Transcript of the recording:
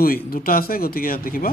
2, দুটা আছে, গতিকে ইয়াত লিখিবা।